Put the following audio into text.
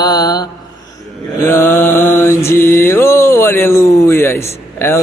Grande, oh aleluias, é.